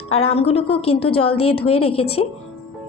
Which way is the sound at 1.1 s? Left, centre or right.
Left.